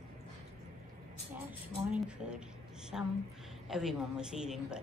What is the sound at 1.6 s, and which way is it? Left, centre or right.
A woman's voice, centre.